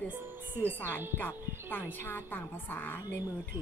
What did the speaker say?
สื่อสารกับต่างชาติต่างภาษาในมือถือ